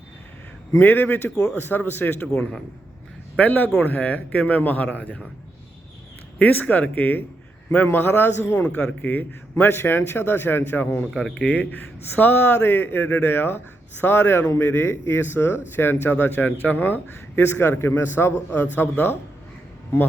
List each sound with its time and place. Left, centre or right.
0.8 s speech: left
2.3 s speech: centre
3.3 s speech: left
6.4 s speech: left